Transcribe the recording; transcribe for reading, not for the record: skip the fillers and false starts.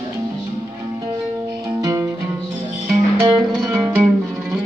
(no speech)